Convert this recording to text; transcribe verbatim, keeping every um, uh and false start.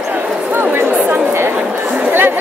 Oh, we're in the sun here. Hello.